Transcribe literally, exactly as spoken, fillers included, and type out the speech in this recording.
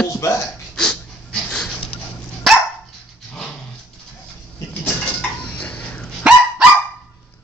Back.